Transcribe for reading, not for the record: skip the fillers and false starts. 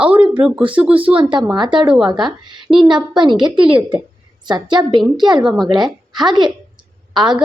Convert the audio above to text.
ಅವರಿಬ್ಬರು ಗುಸುಗುಸು ಅಂತ ಮಾತಾಡುವಾಗ ನಿನ್ನಪ್ಪನಿಗೆ ತಿಳಿಯುತ್ತೆ. ಸತ್ಯ ಬೆಂಕಿ ಅಲ್ವಾ ಮಗಳೇ, ಹಾಗೆ. ಆಗ.